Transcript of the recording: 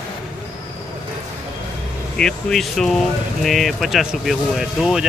2150 रुपये हुआ है।